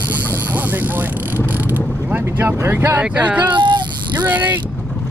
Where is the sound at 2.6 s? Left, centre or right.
Right.